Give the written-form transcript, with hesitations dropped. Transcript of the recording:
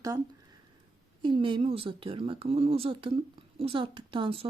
İlmeğimi uzatıyorum. Bakın bunu uzatın. Uzattıktan sonra